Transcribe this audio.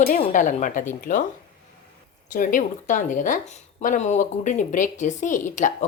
ఉండాలన్నమాట దీంట్లో. చూడండి ఉడుకుతా ఉంది కదా. మనము ఒక గుడ్డుని బ్రేక్ చేసి ఇట్లా.